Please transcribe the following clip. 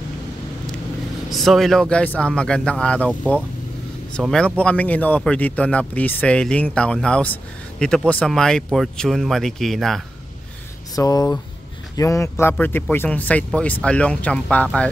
So hello guys, magandang araw po. So meron po kaming in-offer dito na pre-selling townhouse dito po sa My Fortune Marikina. So yung property po, yung site po is along Champaca.